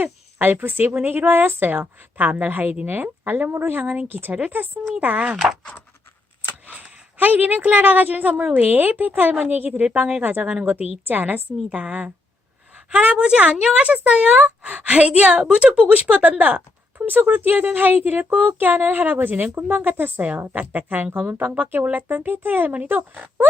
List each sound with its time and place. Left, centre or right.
0.0 s a sound: right
0.6 s speech: right
2.1 s speech: right
3.5 s speech: right
3.8 s speech: right
4.9 s speech: right
6.7 s a woman's voice: right
9.8 s speech: right
10.2 s speech: right
11.0 s speech: right
11.7 s a woman's voice: right
15.9 s speech: right
16.4 s speech: right
20.5 s speech: right